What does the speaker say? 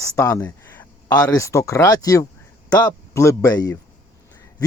Стани аристократів та плебеїв.